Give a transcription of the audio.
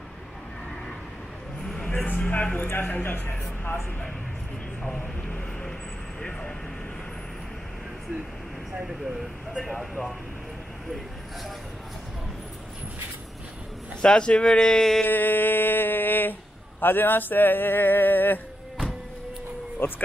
跟其他国家相较起来的趴数来说，超也好。是在那个茶庄。久しぶり。はじめまして。お疲